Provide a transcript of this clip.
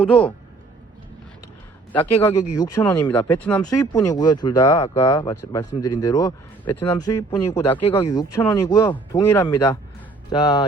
도 낱개 가격이 6,000원입니다. 베트남 수입분이고요. 둘 다 아까 말씀드린 대로 베트남 수입분이고 낱개 가격 6,000원이고요. 동일합니다. 자,